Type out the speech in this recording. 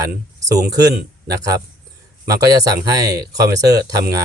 สูงขึ้นนะครับ มันก็จะสั่งให้คอมเพรสเซอร์ทำงาน